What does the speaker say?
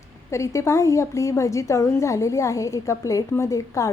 तर इथे पहा, ही आपली भजी तळून झालेली आहे. एका प्लेटमध्ये काढून.